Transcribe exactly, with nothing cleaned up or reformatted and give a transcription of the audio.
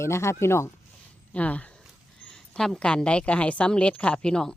นะคะ พี่น้อง อ่า ทำการใดก็ให้สำเร็จค่ะ พี่น้อง